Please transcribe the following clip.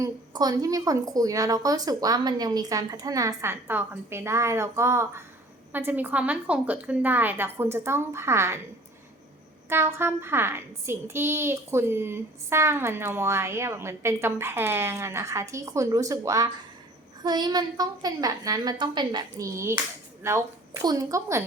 คนที่มีคนคุยแล้วเราก็รู้สึกว่ามันยังมีการพัฒนาสานต่อกันไปได้ แล้วก็ มันจะมีความมั่นคงเกิดขึ้นได้ แต่คุณจะต้องผ่าน ก้าวข้ามผ่านสิ่งที่คุณสร้างมันเอาไว้อะแบบเหมือนเป็นกำแพงอะนะคะ ที่คุณรู้สึกว่า เฮ้ยมันต้องเป็นแบบนั้นมันต้องเป็นแบบนี้ แล้วคุณก็เหมือน